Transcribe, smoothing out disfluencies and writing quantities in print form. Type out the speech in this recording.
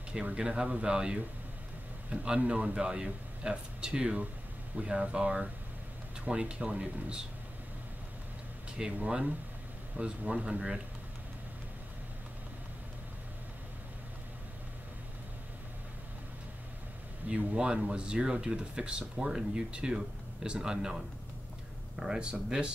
Okay, we're going to have a value, an unknown value, F2, we have our 20 kilonewtons. K1 was 100. U1 was 0 due to the fixed support, and U2 is an unknown. All right, so this